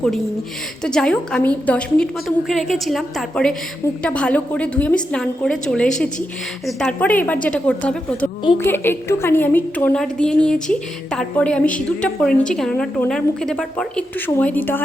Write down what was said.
করিনি। তো যাই হোক, আমি 10 মিনিট মতো মুখে রেখেছিলাম। তারপরে মুখটা ভালো করে ধুয়ে আমি স্নান করে চলে এসেছি। তারপরে এবার যেটা করতে হবে, প্রথম মুখে একটুখানি আমি টোনার দিয়ে নিয়েছি। তারপরে আমি সিঁদুরটা পরে নিয়েছি, কেননা টোনার মুখে দেওয়ার পর একটু সময় দিতে হয়।